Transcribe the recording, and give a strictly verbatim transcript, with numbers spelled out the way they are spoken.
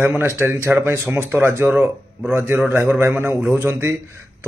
ଭାଇମାନେ ଷ୍ଟେରିଂ ଛାଡ଼ ପାଇଁ ସମସ୍ତ ରାଜ୍ୟର ରାଜ୍ୟର ଡ୍ରାଇଭର ଭାଇମାନେ ଓହ୍ଲାଉଛନ୍ତି। ତ।